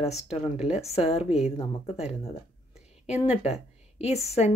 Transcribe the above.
റെസ്റ്റോറൻറ്റിൽ സെർവ് ചെയ്ത് നമുക്ക് തരുന്നത്. എന്നിട്ട് ഈ സെൻറ്റ്.